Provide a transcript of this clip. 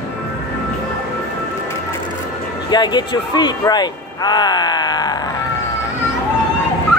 You gotta get your feet right. Ah.